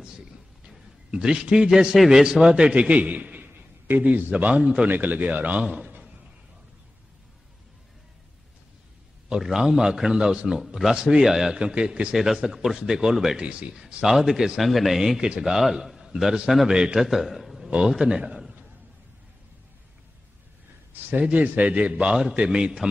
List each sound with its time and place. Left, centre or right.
0.7 s a man's voice: centre
2.7 s a man's voice: right
3.5 s a sound: right
4.0 s a man's voice: right
5.6 s a man's voice: centre
5.9 s a sound: right
9.4 s a man's voice: centre
11.5 s a man's voice: centre
13.4 s a man's voice: right
13.7 s a man's voice: centre
15.1 s a man's voice: centre
15.5 s a man's voice: centre
21.1 s a man's voice: right
22.5 s a man's voice: centre